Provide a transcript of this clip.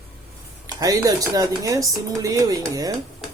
ஹையில் வச்சிடாதீங்க, சிம்லேயே வைங்க.